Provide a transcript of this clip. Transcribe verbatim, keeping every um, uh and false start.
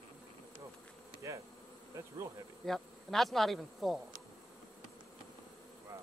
Let go. Yeah, that's real heavy. Yep, and that's not even full. Wow.